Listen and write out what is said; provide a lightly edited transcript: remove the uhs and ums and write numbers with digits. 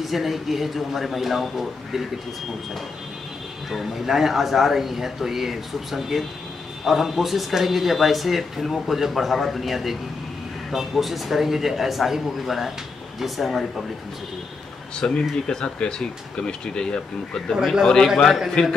चीज़ें नहीं की है जो हमारे महिलाओं को दिल के ठेस पहुँचाए। तो महिलाएं आज आ रही हैं तो ये शुभ संकेत, और हम कोशिश करेंगे जब ऐसे फिल्मों को जब बढ़ावा दुनिया देगी तो हम कोशिश करेंगे जो ऐसा ही मूवी बनाए जिससे हमारी पब्लिक हमसे जुड़े। शमीम जी के साथ कैसी केमिस्ट्री रही आपकी मुकद्दर में, और एक बार फिर?